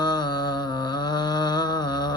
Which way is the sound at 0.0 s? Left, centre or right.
Centre.